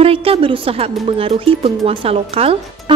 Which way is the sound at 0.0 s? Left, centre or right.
Right.